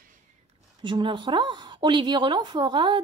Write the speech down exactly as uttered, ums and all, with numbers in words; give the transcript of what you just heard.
الجملة الأخرى: Olivier Roland fera.